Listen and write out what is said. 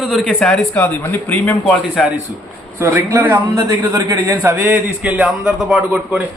దొరికే శారీస్ కాదు ఇవన్నీ, premium quality saris. So regular గా అందరి దగ్గర దొరికే డిజైన్స్ అవే తీసుకెళ్లి అందరితో పాటు కొట్టుకొని.